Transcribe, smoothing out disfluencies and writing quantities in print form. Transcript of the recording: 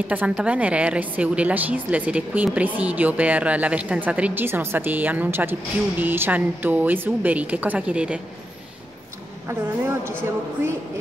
Santavenere, RSU della CISL, siete qui in presidio per la vertenza 3G, sono stati annunciati più di 100 esuberi, che cosa chiedete? Allora, noi oggi siamo qui.